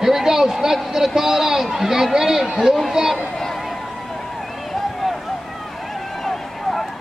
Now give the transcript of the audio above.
Here we go. Spencer's going to call it out. You guys ready? Balloons up.